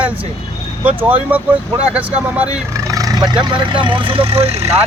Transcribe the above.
છે. તો 24માં કોઈ ખૂણા ખસકામાં અમારી મધ્યમ વર્ગના માણસોનો કોઈ.